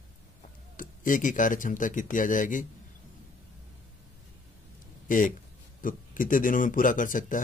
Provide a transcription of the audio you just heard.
तो ए की कार्य क्षमता कितनी आ जाएगी? 1। तो कितने दिनों में पूरा कर सकता है?